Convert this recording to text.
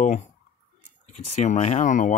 You can see them right here. I don't know why.